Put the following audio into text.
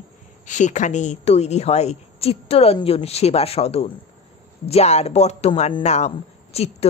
সেখানে তৈরি হয় চিত্তরঞ্জন সেবা সদন, যার বর্তমান নাম চিত্ত।